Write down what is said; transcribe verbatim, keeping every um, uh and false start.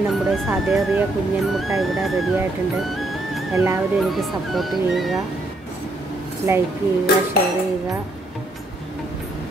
നമ്മുടെ സാദേറിയ കുഞ്ഞൻ മുട്ട ഇവിടെ റെഡിയായിട്ടുണ്ട്. എല്ലാവരും എനിക്ക് സപ്പോർട്ട് ചെയ്യുക, ലൈക്ക് ചെയ്യുക, ഷെയർ ചെയ്യുക.